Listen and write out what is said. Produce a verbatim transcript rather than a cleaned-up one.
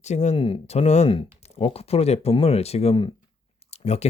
특징은 저는 워크프로 제품을 지금 몇 개.